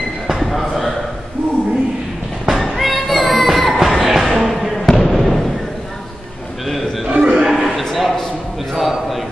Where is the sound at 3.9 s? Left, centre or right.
Centre.